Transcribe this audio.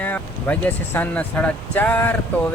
વાગ્યા છે સાંજના 4:30. તો હવે.